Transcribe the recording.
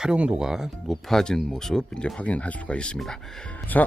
활용도가 높아진 모습 이제 확인할 수가 있습니다. 자,